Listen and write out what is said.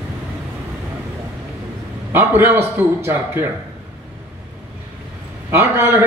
ആ പുരാവസ്തു ചർക്കയാണ്. ആ കാലഘട്ട.